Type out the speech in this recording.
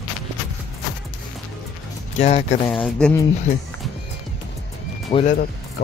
क्या करें यार, दिन बोले तो।